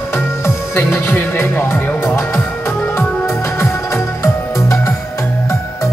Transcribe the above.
成全你忘了我。